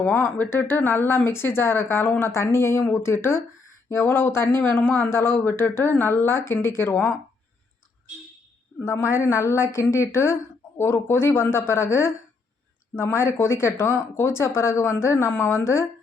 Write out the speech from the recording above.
விட்டுட்டு நல்லா மிக்சி ஜாரை கழுவுன தண்ணியையும் ஊற்றிட்டு எவ்வளவு தண்ணி வேணுமோ அந்த அளவு விட்டுட்டு நல்லா கிண்டிக்கிடுவோம். இந்த மாதிரி நல்லா கிண்டிட்டு ஒரு கொதி வந்த பிறகு இந்த மாதிரி கொதிக்கட்டும். கொதித்த பிறகு வந்து நம்ம வந்து.